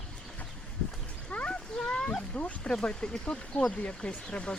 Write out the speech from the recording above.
І в душ треба йти. І тут код якийсь треба.